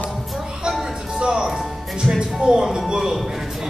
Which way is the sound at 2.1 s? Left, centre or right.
Right.